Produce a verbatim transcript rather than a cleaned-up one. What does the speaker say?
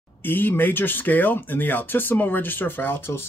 E major scale in the altissimo register for alto.